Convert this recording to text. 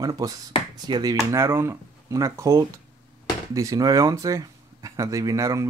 Bueno, pues si adivinaron una Colt 1911, adivinaron.